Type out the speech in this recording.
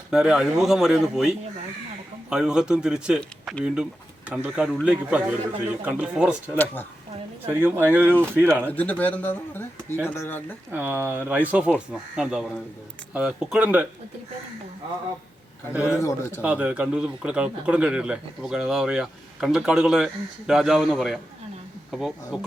നേരെ അഴിമുഖം വരെ ഒന്ന് പോയി. അഴിമുഖത്തും തിരിച്ച് വീണ്ടും കണ്ടൽക്കാട് ഉള്ളിലേക്ക് ഇപ്പോൾ കയറി. ശരിക്കും കണ്ടൽ ഫോറസ്റ്റ് അല്ലേ? ശരിക്കും ഭയങ്കര ഒരു ഫീലാണ്. ഇതിന്റെ പേരെന്താന്ന് പറഞ്ഞേ ഈ കണ്ടൽക്കാടിന്റെ? റൈസോ ഫോറസ്റ്റ് എന്നാ എന്താ പറഞ്ഞത്? അത് പുക്കടന്റെ. കണ്ണൂരിൽ നിന്ന് കൊണ്ടുവച്ചാ. അതെ, കണ്ണൂർ പുക്കടം കേട്ടിട്ടില്ലേ? അപ്പോൾ അതാ പറയുക, കണ്ടൽക്കാടുകളുടെ രാജാവെന്ന് പറയാം. അപ്പോൾ.